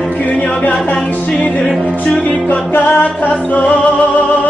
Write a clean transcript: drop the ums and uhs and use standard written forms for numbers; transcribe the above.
그녀가 당신을 죽일 것 같아서.